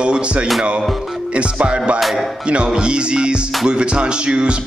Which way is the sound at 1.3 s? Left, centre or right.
Right.